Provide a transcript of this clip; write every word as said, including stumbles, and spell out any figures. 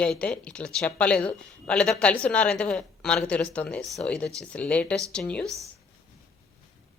అయితే ఇట్లా చెప్పలేదు. వాళ్ళిద్దరు కలిసి ఉన్నారైతే మనకు తెలుస్తుంది. సో ఇది వచ్చేసి లేటెస్ట్ న్యూస్.